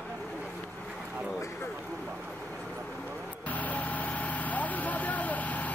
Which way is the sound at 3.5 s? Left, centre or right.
Left.